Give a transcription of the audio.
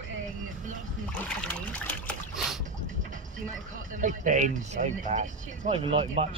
They bend so bad. It's not even like much.